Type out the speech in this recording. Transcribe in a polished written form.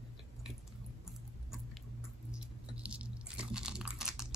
(no speech)